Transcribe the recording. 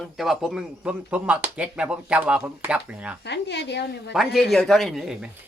แต่ว่าผมมัก 7 แม่ ผมจับว่าผมจับเลยนะ ฝันเทื่อเดียวนี่บ่ ฝันเทื่อเดียวเท่านั้นเลยแม่